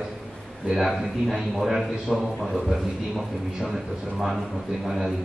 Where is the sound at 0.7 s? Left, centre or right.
Centre.